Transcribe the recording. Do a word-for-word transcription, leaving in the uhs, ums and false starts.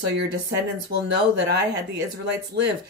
So your descendants will know that I had the Israelites live.